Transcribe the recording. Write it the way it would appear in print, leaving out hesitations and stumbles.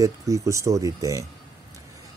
Et qui custodit te.